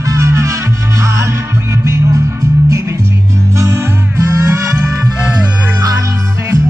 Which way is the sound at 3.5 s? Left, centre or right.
Right.